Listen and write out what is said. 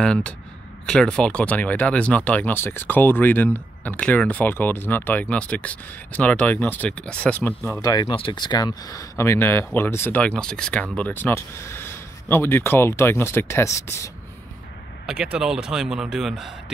And clear the fault codes anyway. That is not diagnostics. Code reading and clearing the fault code is not diagnostics. It's not a diagnostic assessment, not a diagnostic scan. I mean, well, it is a diagnostic scan, but it's not what you'd call diagnostic tests. I get that all the time when I'm doing